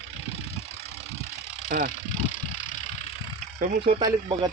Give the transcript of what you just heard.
हा, तर मग स्वतःलाच बघत.